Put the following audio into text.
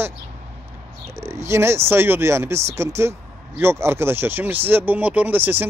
Yine sayıyordu yani, bir sıkıntı yok arkadaşlar. Şimdi size bu motorun da sesini